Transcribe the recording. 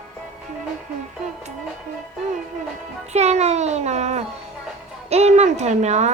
Q&A는 1만 되면.